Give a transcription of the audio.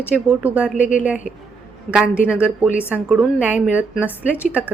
बोट उगारले गेले आहे. गांधीनगर पोलिसांकडून न्याय मिळत नसल्याची तक्रार.